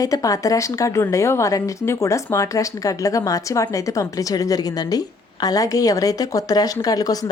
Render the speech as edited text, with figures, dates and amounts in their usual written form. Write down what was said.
అయితే పాత రేషన్ కార్డులు ఉన్నాయో వారన్నింటినీ కూడా స్మార్ట్ రేషన్ కార్డులుగా మార్చి వాటిని అయితే పంపిణీ చేయడం జరిగిందండి. అలాగే ఎవరైతే కొత్త రేషన్ కార్డుల కోసం